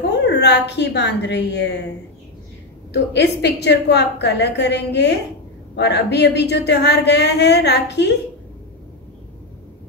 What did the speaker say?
को राखी बांध रही है। तो इस पिक्चर को आप कलर करेंगे। और अभी अभी जो त्योहार गया है राखी।